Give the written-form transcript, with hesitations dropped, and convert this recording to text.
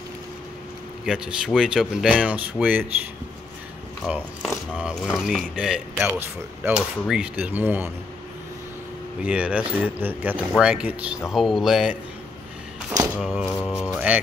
You got your switch up and down switch. Oh, no, we don't need that. That was for Reese this morning. But yeah, that's it. That got the brackets, the whole that.